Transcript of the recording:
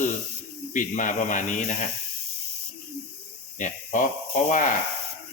คือปิดมาประมาณนี้นะฮะ เนี่ยเพราะว่า